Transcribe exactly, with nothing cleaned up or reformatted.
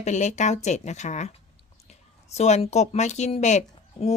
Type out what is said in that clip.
เป็นเลข เก้าเจ็ด นะคะ ส่วนกบมากินเบ็ดงู